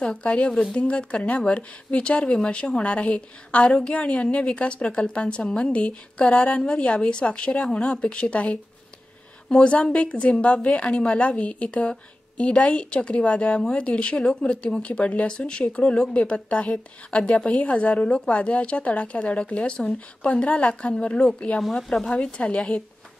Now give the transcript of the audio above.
सहकार्य वृद्धिंगत करण्यावर विचारविमर्श होणार आहे. आरोग्य आणि अन्य विकास प्रकल्पांसंबंधी करारांवर यावेळी स्वाक्षऱ्या होणं अपेक्षित आहे. मोझांबिक, झिम्बाब्वे आणि मलावी इथं इडाई चक्रीवादळामुळे 150 लोक मृत्युमुखी पडले असून शेकडो लोक बेपत्ता आहेत. अद्यापही हजारो लोक वादळाच्या तडाख्यात अडकले असून 15 लाखांवर लोक यामुळे प्रभावित झाले आहेत.